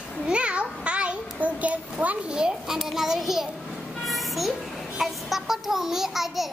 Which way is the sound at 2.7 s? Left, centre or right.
Centre.